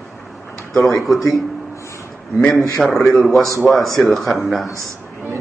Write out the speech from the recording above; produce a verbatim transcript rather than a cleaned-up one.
Tolong ikuti. Min syarril waswasil khannas.